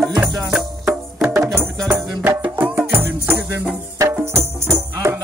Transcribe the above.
Leisure, capitalism, ism, schism.